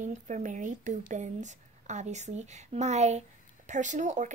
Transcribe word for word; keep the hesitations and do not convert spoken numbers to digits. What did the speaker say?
For Mary Boopins, obviously. My personal orchid.